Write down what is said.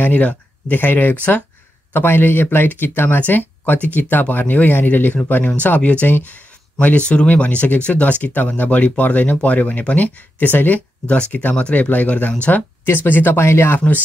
यहाँनिर देखाइरहेको छ। तपाईले एप्लाइड कितामा चाहिँ कति किता भर्ने हो यहाँनिर लेख्नुपर्ने हुन्छ। अब यो चाहिँ मैले सुरुमै भनिसकेको छु, 10 किताभन्दा बढी पर्दैन, पर्यो भने पनि, त्यसैले 10 किता मात्रै एप्लाई गर्दा हुन्छ। त्यसपछि तपाईले आफ्नो।